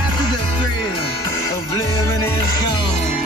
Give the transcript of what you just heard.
After the thrill of living is gone.